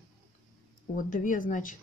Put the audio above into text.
Вот две, значит,